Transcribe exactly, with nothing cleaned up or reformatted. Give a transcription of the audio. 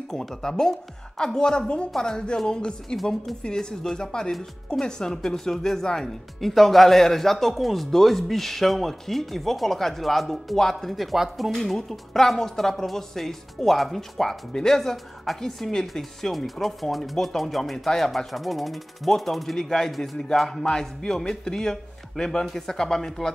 Conta, tá bom? Agora vamos parar de delongas e vamos conferir esses dois aparelhos, começando pelo seu design. Então, galera, já tô com os dois bichão aqui e vou colocar de lado o A trinta e quatro por um minuto pra mostrar pra vocês o A vinte e quatro, beleza? Aqui em cima ele tem seu microfone, botão de aumentar e abaixar volume, botão de ligar e desligar, mais biometria. Lembrando que esse acabamento